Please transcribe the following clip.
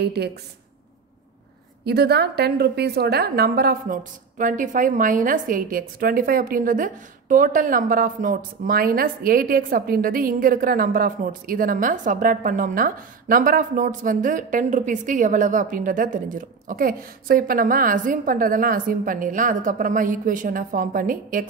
8x. இதுதான் 10 ருபீஸோட number of notes. 25 minus 8x. 25 அப்படின்றது total number of notes minus 8x அப்படின்றது இங்கே இருக்கிற number of notes. இதை நம்ம சப்ராக்ட் பண்ணோம்னா number of notes வந்து 10 ருபீஸ்க்கு எவ்வளவு அப்படின்றத தெரிஞ்சிடும். ஓகே, ஸோ இப்போ நம்ம அசியூம் பண்ணுறதெல்லாம் அசியூம் பண்ணிடலாம். அதுக்கப்புறமா ஈக்குவேஷனை ஃபார்ம் பண்ணி எக்ஸ்.